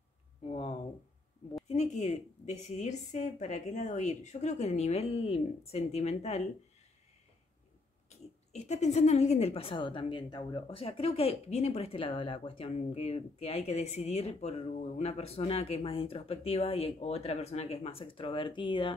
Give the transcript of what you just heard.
Wow. Tiene que decidirse para qué lado ir. Yo creo que a nivel sentimental está pensando en alguien del pasado también, Tauro. O sea, creo que viene por este lado la cuestión, que hay que decidir por una persona que es más introspectiva y otra persona que es más extrovertida.